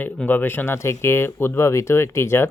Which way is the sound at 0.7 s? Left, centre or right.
Left.